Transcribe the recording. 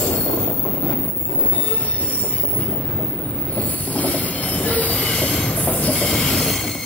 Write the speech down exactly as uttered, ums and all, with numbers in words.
(no speech)